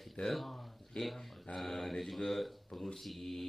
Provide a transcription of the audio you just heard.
Kita. Okey, dan juga pengerusi.